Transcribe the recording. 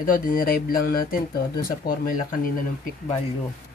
Ito, dinerive lang natin to dun sa formula kanina ng peak value.